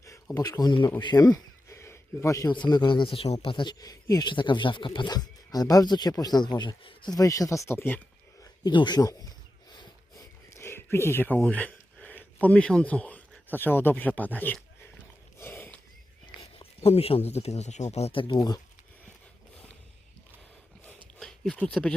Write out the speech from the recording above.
Obok szkoły numer 8. I właśnie od samego rana zaczęło padać i jeszcze taka wrzawka pada. Ale bardzo ciepło jest na dworze. Za 22 stopnie. I duszno. Widzicie kałuże. Po miesiącu zaczęło dobrze padać. Po miesiącu dopiero zaczęło padać tak długo. I wkrótce będzie.